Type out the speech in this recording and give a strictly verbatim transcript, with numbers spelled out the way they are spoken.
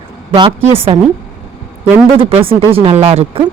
பாக்கிய சனி எண்பது பர்சன்டேஜ் நல்லா இருக்கு.